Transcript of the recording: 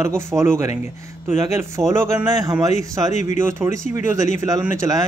को फॉलो करेंगे। तो जाकर फॉलो करना है। हमारी सारी वीडियोस, थोड़ी सी वीडियोस डली फ़िलहाल हमने चलाया।